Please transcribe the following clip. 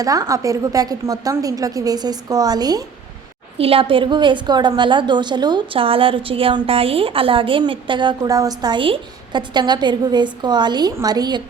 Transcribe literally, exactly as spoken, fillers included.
కదా, ఆ పెరుగు ప్యాకెట్ మొత్తం దీంట్లోకి వేసేసుకోవాలి. ఇలా పెరుగు వేసుకోవడం వల్ల దోశలు చాలా రుచిగా ఉంటాయి, అలాగే మెత్తగా కూడా వస్తాయి. ఖచ్చితంగా పెరుగు వేసుకోవాలి. మరీ.